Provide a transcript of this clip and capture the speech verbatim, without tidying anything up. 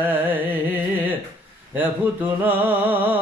Efutuna.